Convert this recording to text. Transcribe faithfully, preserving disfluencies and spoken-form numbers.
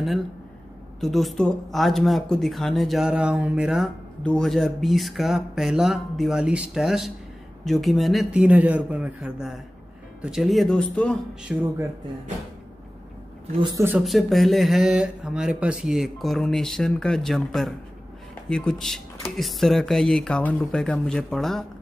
Channel. तो दोस्तों आज मैं आपको दिखाने जा रहा हूँ मेरा दो हज़ार बीस का पहला दिवाली स्टैश, जो कि मैंने तीन हज़ार रुपये में ख़रीदा है। तो चलिए दोस्तों शुरू करते हैं। दोस्तों सबसे पहले है हमारे पास ये कोरोनेशन का जंपर। ये कुछ इस तरह का, ये इक्यावन रुपये का मुझे पड़ा।